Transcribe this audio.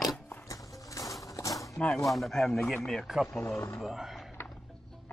Might wind up having to get me a couple of